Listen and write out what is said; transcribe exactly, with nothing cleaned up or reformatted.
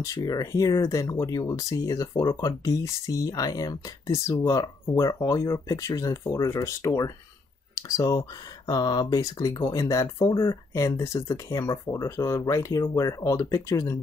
Once you're here, then what you will see is a folder called D C I M. This is where, where all your pictures and photos are stored. So uh, basically go in that folder, and this is the camera folder. So right here where all the pictures and